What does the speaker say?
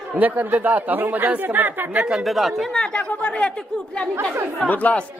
Не кандидата, а громадянська не кандидата. Не треба говорити, куплений такий. Будь ласка.